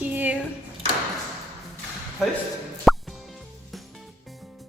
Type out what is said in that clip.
You. Post.